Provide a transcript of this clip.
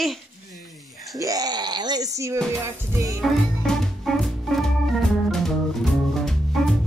Yeah, let's see where we are today.